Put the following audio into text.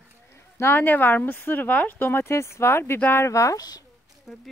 Nane var, mısır var, domates var, biber var.